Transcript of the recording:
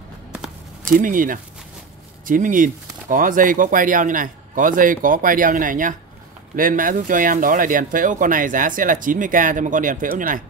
90.000 à? 90.000, có dây có quay đeo như này, có dây có quay đeo như này nhá. Lên mã giúp cho em đó là đèn phễu, con này giá sẽ là 90k cho một con đèn phễu như này.